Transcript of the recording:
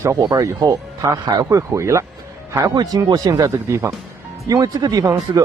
小伙伴以后，他还会回来，还会经过现在这个地方，因为这个地方是个。